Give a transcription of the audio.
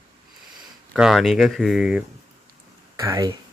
ก็อันนี้ก็คือ ไข่